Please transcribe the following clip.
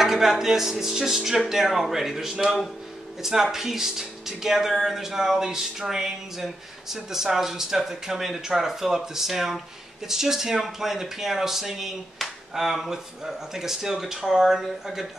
About this, it's just stripped down already. It's not pieced together, and there's not all these strings and synthesizers and stuff that come in to try to fill up the sound. It's just him playing the piano, singing with I think a steel guitar and